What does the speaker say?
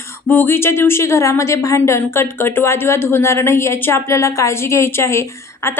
भोगीच्या दिवशी घरामध्ये भांडण, कटकट, वादविवाद होणार नाही याची आपल्याला काळजी घ्यायची आहे. आता.